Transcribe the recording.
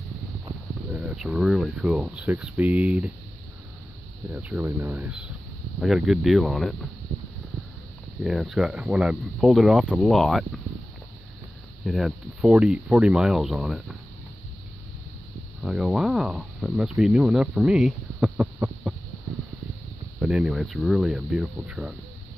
That's really cool. 6-speed. Yeah, it's really nice. I got a good deal on it. Yeah, it's got, when I pulled it off the lot, it had 40 miles on it. I go, wow, that must be new enough for me. But anyway, it's really a beautiful truck.